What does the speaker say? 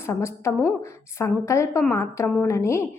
సమస్తము సంకల్పమాత్రముననే.